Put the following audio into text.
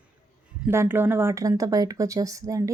దాంట్లో ఉన్న వాటర్ అంతా బయటకు వచ్చేస్తుందండి.